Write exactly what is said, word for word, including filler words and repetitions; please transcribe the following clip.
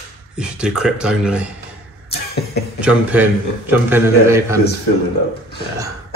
You should do crypt only. Jump in, jump in in the deep end. Just fill it up. Yeah.